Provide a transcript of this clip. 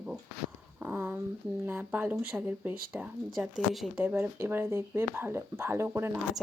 পালং শাকের পেস্টটা, যাতে সেটা এবারে দেখবে ভালো ভালো করে নাড়াচাড়া।